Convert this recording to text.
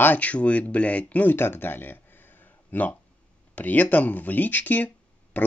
Блядь, ну и так далее. Но при этом в личке.